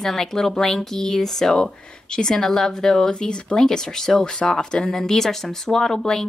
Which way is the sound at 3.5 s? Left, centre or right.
Centre.